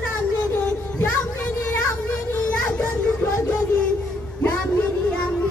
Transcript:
ያሜኔ ያሜኔ ያሜኔ ያገር ልጅ ወገኔ ያሜኔ ያሜኔ።